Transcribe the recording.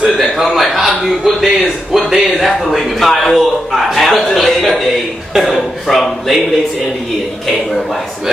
That? 'Cause I'm like, what day is after Labor Day? All right, well, after Labor Day, so from Labor Day to end of the year, you can't wear white. So